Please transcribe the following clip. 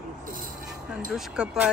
Андрюшка.